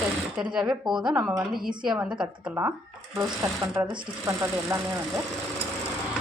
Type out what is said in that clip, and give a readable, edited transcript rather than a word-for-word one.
தெரிஞ்சாவே போதும், நம்ம வந்து ஈஸியாக வந்து கற்றுக்கலாம். ப்ளவுஸ் கட் பண்ணுறது, ஸ்டிச் பண்ணுறது எல்லாமே வந்து.